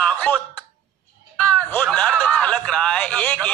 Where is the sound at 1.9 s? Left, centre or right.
Centre.